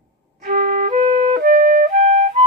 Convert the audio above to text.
(no speech)